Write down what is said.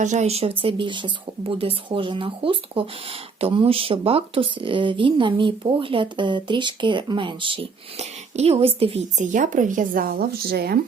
Вважаю, що це більше буде схоже на хустку, тому що бактус, він, на мій погляд, трішки менший. І ось дивіться, я пров'язала вже.